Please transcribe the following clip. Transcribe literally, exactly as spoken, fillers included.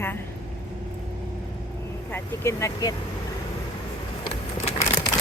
ค่ะ นี่ค่ะ chicken nugget.